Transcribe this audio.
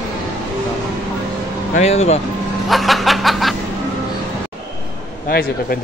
Ano yun ba? Ay, si Pepe.